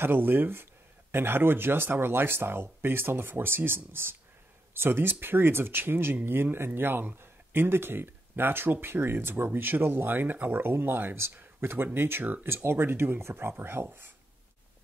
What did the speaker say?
How to live and how to adjust our lifestyle based on the four seasons. So these periods of changing yin and yang indicate natural periods where we should align our own lives with what nature is already doing for proper health.